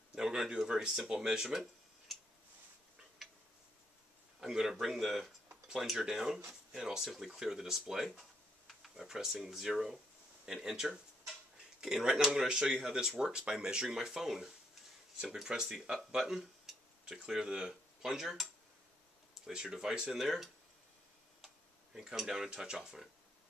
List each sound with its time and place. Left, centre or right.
0.1 s speech: centre
3.2 s tick-tock: centre
4.4 s speech: centre
21.9 s speech: centre